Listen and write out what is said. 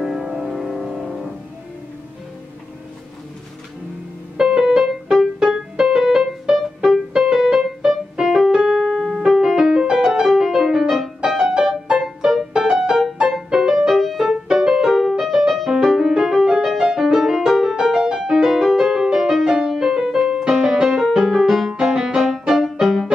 (no speech)